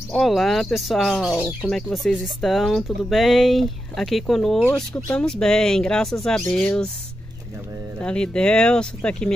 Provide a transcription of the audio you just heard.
Olá pessoal, como é que vocês estão? Tudo bem? Aqui conosco estamos bem, graças a Deus. Galera. Tá ali Delso, tá aqui minha